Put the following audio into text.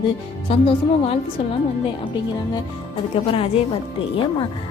சந்தோஷமாக வாழ்த்து சொல்லலான்னு வந்தேன் அப்படிங்கிறாங்க. அதுக்கப்புறம் அஜய் பார்த்துட்டு, ஏம்மா?